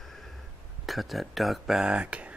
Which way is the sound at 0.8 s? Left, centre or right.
Centre.